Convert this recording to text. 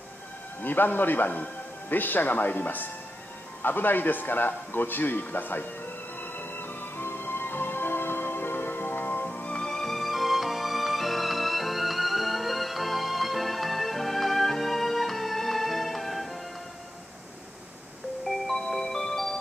2番乗り場に列車が参ります。危ないですからご注意ください。